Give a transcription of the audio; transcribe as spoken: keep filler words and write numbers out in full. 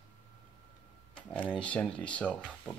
And then you send it to yourself. But